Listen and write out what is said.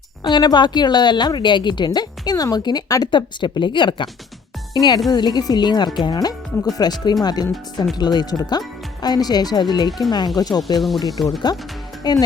അങ്ങനെ ബാക്കിയുള്ളതെല്ലാം റെഡിയാക്കിയിട്ടുണ്ട്. ഇനി നമുക്കിനി അടുത്ത സ്റ്റെപ്പിലേക്ക് കിടക്കാം. ഇനി അടുത്തതിലേക്ക് ഫില്ലിങ് നിറയ്ക്കാനാണ്. നമുക്ക് ഫ്രഷ് ക്രീം ആദ്യം സെൻറ്ററിൽ തേച്ച് കൊടുക്കാം. അതിനുശേഷം അതിലേക്ക് മാംഗോ ചോപ്പ് ചെയ്തതും കൂടി ഇട്ട് കൊടുക്കാം.